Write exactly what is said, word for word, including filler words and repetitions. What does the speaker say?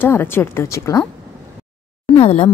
அரைச்சி எடுத்து வச்சுக்கலாம். அதில்.